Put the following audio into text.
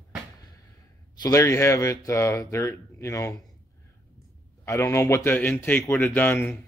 So there you have it. There, you know, I don't know what the intake would have done.